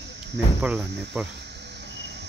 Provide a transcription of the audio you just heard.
ནེ་པཱལ་ལ་ནེ་པཱལ།